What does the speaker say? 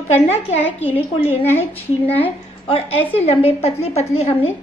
करना क्या है, केले को लेना है, छीलना है और ऐसे लंबे पतले पतले हमने